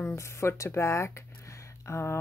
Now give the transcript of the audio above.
Foot to back.